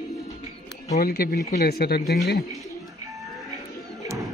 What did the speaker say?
खोल के बिल्कुल ऐसे रख देंगे।